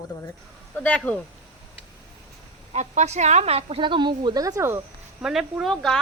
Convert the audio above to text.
তোমাদের। তো দেখো এক পাশে আম, এক পাশে দেখো মুগুর, দেখেছো? মানে পুরো।